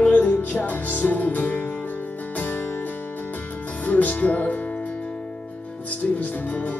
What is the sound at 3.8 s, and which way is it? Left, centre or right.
Music, left.